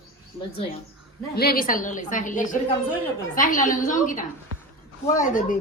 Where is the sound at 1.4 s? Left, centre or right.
Left.